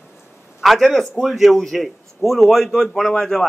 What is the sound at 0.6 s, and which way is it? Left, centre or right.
A man's voice, centre.